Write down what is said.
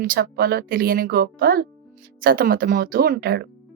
చెప్పాలో తెలియని గోపాల్ సతమతమవుతూ ఉంటాడు.